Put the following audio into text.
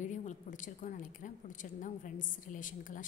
Video உங்களுக்கு பிடிச்சிருக்கும்னு நினைக்கிறேன். பிடிச்சிருந்தா உங்கள் ஃப்ரெண்ட்ஸ் ரிலேஷனுக்கெல்லாம்.